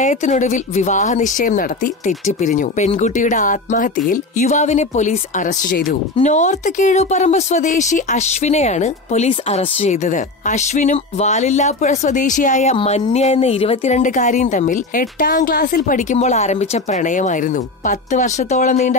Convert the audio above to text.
പ്രണയത്തിനൊടുവിൽ വിവാഹ നിശ്ചയം നടത്തി തെറ്റിപ്പിരിഞ്ഞു. പെൺകുട്ടിയുടെ ആത്മഹത്യയിൽ യുവാവിനെ പോലീസ് അറസ്റ്റ് ചെയ്തു. നോർത്ത് കീഴുപറമ്പ് സ്വദേശി അശ്വിനെയാണ് പോലീസ് അറസ്റ്റ് ചെയ്തത്. അശ്വിനും വാലില്ലാപ്പുഴ സ്വദേശിയായ മന്യ എന്ന 22-കാരിയും തമ്മിൽ 8ാം ക്ലാസ്സിൽ പഠിക്കുമ്പോൾ ആരംഭിച്ച പ്രണയമായിരുന്നു. 10 വർഷത്തോളം നീണ്ട